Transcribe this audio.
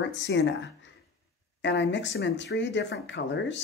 Burnt sienna. And I mix them in three different colors.